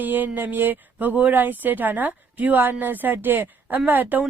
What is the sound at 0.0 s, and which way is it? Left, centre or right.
Speech, right.